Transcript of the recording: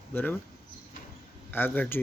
બરાબર? આગળ જોઈએ.